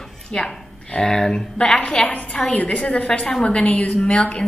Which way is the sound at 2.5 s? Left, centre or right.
Left.